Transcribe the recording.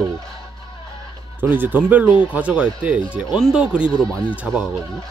저는 이제 덤벨 row 가져갈 때 이제 under grip으로 많이 잡아가거든요.